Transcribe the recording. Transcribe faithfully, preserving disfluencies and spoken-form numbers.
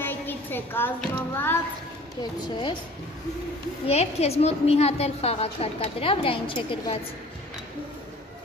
Մեկից է կազմված։ Կեցցես։ Եվ քեզ մոտ մի հատ էլ խաղաքարտ կա, դրա վրա ինչ է գրված։